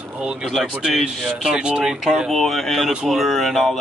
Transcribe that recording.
Whole new It's like stage, turbo change, yeah, stage three, turbo, yeah. intercooler and all.